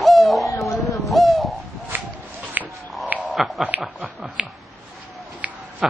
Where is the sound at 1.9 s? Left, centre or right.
Right.